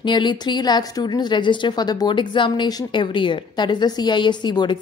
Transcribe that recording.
Nearly 3 lakh students register for the board examination every year, that is the CISCE board.